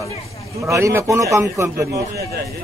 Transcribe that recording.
प्रहरी में कोनो कमी कमजोरी नहीं।